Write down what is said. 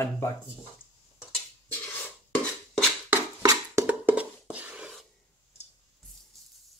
Anbacken.